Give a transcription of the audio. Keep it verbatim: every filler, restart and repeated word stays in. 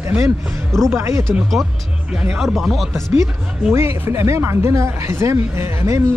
أمان رباعية النقاط، يعني أربع نقط تثبيت. وفي الامام عندنا حزام امامي.